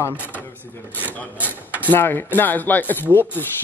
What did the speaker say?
No, it's like it's warped as shit.